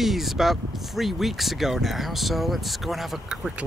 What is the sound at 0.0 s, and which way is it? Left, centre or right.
Speech, centre.